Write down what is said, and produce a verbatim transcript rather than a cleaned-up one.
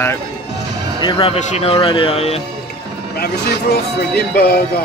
You're ravishing already, are you? Ravishing for a frigging burger.